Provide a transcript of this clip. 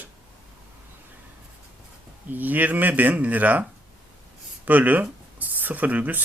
20.000 lira bölü 0,8.